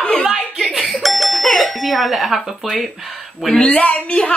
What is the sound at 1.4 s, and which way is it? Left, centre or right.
Doorbell, centre.